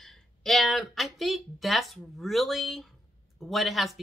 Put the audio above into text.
And I think that's really what it has